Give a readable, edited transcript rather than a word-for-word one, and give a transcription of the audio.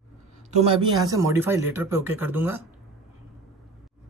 तो मैं अभी यहाँ से मॉडिफाई लेटर पे ओके कर दूंगा।